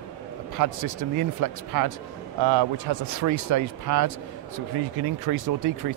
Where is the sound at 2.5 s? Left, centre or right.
Right.